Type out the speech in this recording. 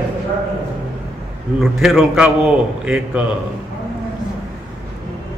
लुटेरों का वो एक।